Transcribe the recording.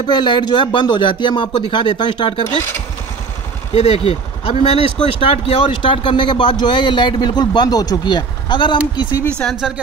पे लाइट जो है बंद हो जाती है। मैं आपको दिखा देता हूँ स्टार्ट करके। ये देखिए, अभी मैंने इसको स्टार्ट किया और स्टार्ट करने के बाद जो है ये लाइट बिल्कुल बंद हो चुकी है। अगर हम किसी भी सेंसर के